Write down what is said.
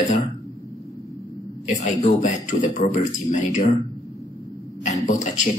If I go back to the property manager and put a check